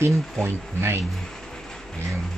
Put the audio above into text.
15.9. Ayan.